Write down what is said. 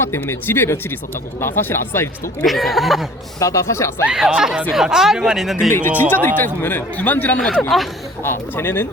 때문에 집에 며칠 있었다고. 나 사실 아싸일지도 이러면서 나 사실 아싸야. 나 집에만 있는데 이거. 근데 이제 진짜들 입장에서 보면은 기만질하는 거 같이 보이고, 아, 쟤네는.